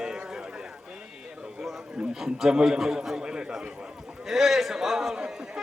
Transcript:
જમાઈ. એ સભા.